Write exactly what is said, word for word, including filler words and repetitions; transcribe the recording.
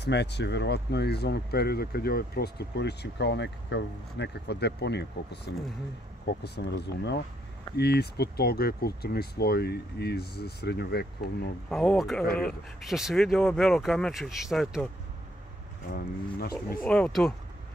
Smeće, verovatno iz onog perioda kad je ovaj prostor korišćen kao nekakav, nekakva deponija, koliko sam, mm-hmm. koliko sam razumeo. I ispod toga je kulturni sloj iz srednjovekovnog A ovo perioda. Što se vidi, ovo belo kamenčić, šta je to? A, na šta misliš? Evo tu.